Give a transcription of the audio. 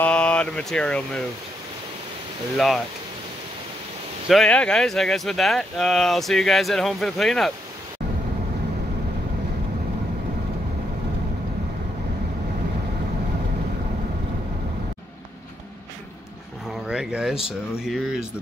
Lot of material moved. A lot. So yeah, guys, I guess with that, I'll see you guys at home for the cleanup. All right, guys, so here is the